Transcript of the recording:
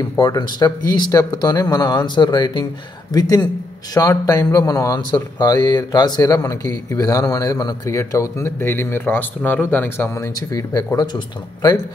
Important step. ఈ స్టెప్తోనే మన answer writing with in short టైంలో మనం ఆన్సర్ రాసేలా మనకి ఈ విధానం అనేది మనం క్రియేట్ అవుతుంది. డైలీ మీరు రాస్తున్నారు, దానికి సంబంధించి ఫీడ్బ్యాక్ కూడా చూస్తున్నాం, రైట్?